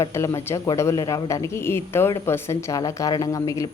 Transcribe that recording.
భర్తల మధ్య గొడవలు రావడానికి ఈ థర్డ్ పర్సన్ చాలా కారణంగా.